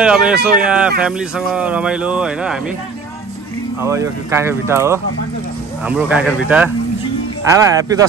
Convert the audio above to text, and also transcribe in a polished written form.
अब यसो यहाँ फ्यामिलीसँग रमाइलो होइन हामी। अब यो काँकरभिट्टा हो, हाम्रो काँकरभिट्टा। आमा, ह्याप्पी।